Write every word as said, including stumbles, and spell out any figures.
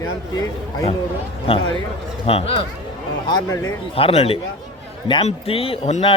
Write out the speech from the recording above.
ನ್ಯಾಮತಿ, ಐನೂರು, ಹಾಂ. ಹೊನ್ನಾಳಿ, ಹಾಂ. ಹಾರ್ನಳ್ಳಿ. ಹಾರನಹಳ್ಳಿ, ನ್ಯಾಮತಿ, ಹೊನ್ನಾಳಿ.